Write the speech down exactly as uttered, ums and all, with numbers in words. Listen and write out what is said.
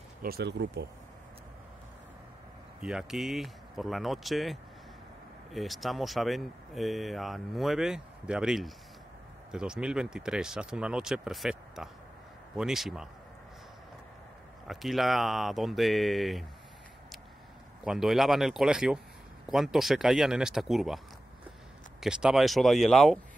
Los del grupo. Y aquí, por la noche, estamos a, veinte, eh, a nueve de abril de dos mil veintitrés. Hace una noche perfecta, buenísima. Aquí la donde cuando helaba en el colegio, cuántos se caían en esta curva, que estaba eso de ahí helado.